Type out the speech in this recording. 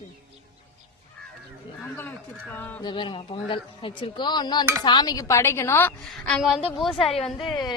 இந்த பாருங்க பொங்கல் வச்சிருக்கோம். இன்னும் வந்து சாமிக்கு படைக்கணும். அங்க வந்து பூசாரி வந்து